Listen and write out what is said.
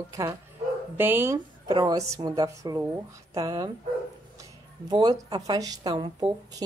Colocar bem próximo da flor, tá? Vou afastar um pouquinho.